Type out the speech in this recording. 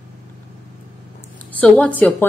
So what's your point?